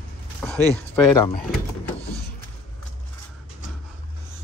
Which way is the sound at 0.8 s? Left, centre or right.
Centre.